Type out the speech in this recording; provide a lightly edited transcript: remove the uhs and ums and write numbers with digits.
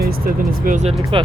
İstediğiniz bir özellik var.